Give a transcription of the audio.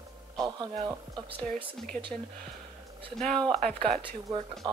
All hung out upstairs in the kitchen. So now I've got to work